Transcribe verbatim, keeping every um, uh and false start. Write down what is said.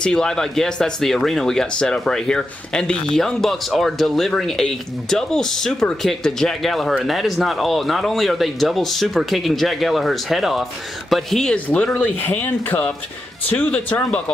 Live, I guess. That's the arena we got set up right here. And the Young Bucks are delivering a double super kick to Jack Gallagher, and that is not all. Not only are they double super kicking Jack Gallagher's head off, but he is literally handcuffed to the turnbuckle.